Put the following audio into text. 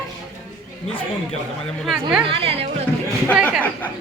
मीच फोन केला होता माझ्या मुलाचा. हा का? होय का?